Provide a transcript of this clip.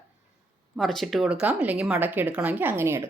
മറിച്ചിട്ട് കൊടുക്കാം, അല്ലെങ്കിൽ മടക്കി എടുക്കണമെങ്കിൽ അങ്ങനെ എടുക്കാം.